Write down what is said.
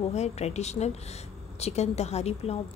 वो है traditional chicken tahari pulao.